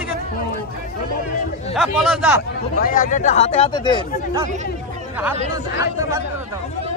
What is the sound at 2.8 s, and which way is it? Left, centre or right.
Speech, left.